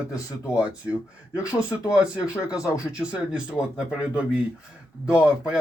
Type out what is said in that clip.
Ситуацію. Якщо я казав, що чисельність рот на передовій до порядка.